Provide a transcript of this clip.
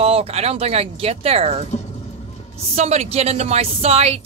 Bulk. I don't think I can get there. Somebody get into my sight.